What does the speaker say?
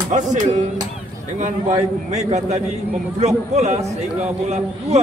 Hasil dengan baik Mega tadi memblok bola sehingga bola keluar.